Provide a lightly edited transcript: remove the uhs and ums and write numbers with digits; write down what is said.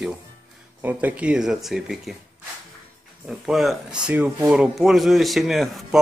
Вот такие зацепики. По сию пору пользуюсь ими.